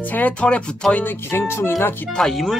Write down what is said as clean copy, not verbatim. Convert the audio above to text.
새의 털에 붙어있는 기생충이나 기타 이물.